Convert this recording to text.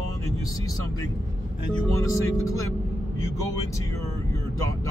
And you see something and you want to save the clip, you go into your